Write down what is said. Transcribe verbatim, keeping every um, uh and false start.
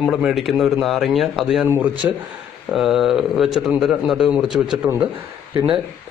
നമ്മൾ മേടിക്കുന്ന ഒരു നാരങ്ങ, അത് ഞാൻ മുറിച്ച് വെച്ചിട്ടുണ്ട്, നടുവ് മുറിച്ച് വെച്ചിട്ടുണ്ട്. പിന്നെ.